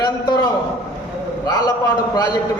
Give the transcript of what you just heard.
నిరంతరం రాళ్లపాడు ప్రాజెక్టు.